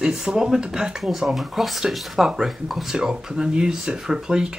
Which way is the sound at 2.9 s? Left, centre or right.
Centre.